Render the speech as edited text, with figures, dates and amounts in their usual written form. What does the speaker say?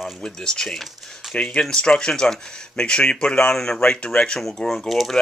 On with this chain. Okay, you get instructions on make sure you put it on in the right direction. We'll go over that.